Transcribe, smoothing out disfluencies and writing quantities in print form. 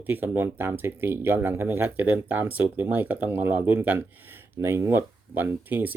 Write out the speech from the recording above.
ที่คำนวณตามสถิติย้อนหลังเท่านั้นครับจะเดินตามสูตรหรือไม่ก็ต้องมารอลุ้นกัน ในงวดวันที่